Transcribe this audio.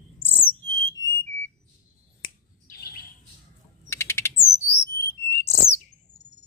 (no speech)